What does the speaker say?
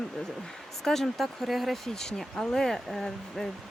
Скажімо так, хореографічні, але.